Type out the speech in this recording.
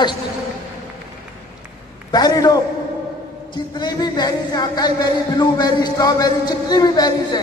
बेरीडो, जितनी भी बेरीज है, acai berry, blueberry, strawberry, जितनी भी बेरीज है।